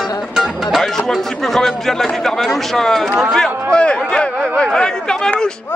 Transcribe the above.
Ouais, il joue un petit peu quand même bien de la guitare manouche, hein, faut le dire. Ouais. Faut le dire. La guitare manouche.